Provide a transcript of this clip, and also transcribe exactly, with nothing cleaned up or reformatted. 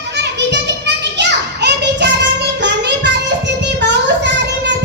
તમારા બીજા દીકરાને કયો. એ બિચારાની ઘરની પરિસ્થિતિ બહુ સારી.